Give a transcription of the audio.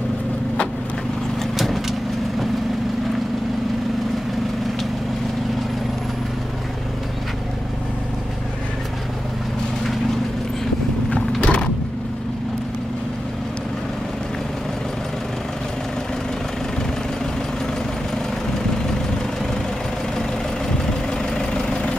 (no speech)